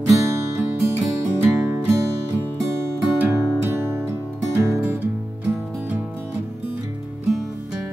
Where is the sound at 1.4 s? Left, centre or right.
Right.